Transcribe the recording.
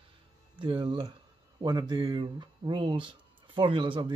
The one of the rules, formulas of